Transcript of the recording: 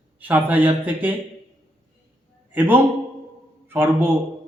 7,000 থেকে এবং সর্ব।